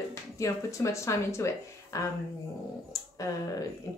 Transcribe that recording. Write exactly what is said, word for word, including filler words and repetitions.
You know, put too much time into it. Um, uh,